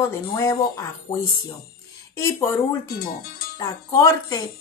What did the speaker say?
De nuevo a juicio. Y por último, la Corte.